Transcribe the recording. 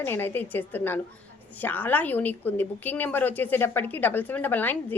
నేనైతే ఇచ్చేస్తున్నాను. చాలా యూనిక్ ఉంది. బుకింగ్ నెంబర్ వచ్చేసేటప్పటికి 7799.